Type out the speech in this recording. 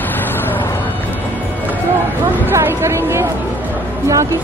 तो हम ट्राई करेंगे यहाँ की।